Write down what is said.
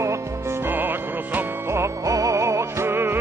Sacrosanta pace.